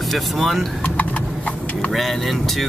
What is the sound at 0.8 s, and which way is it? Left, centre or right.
Clip-clop, left.